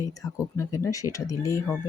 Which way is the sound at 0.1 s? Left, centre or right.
Centre.